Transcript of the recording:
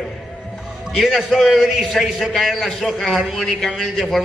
Y una suave brisa hizo caer las hojas armónicamente.